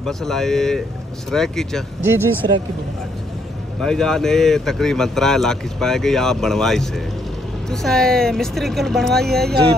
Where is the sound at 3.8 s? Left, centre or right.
Centre.